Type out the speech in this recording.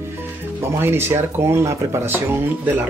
Vamos a iniciar con la preparación del arroz.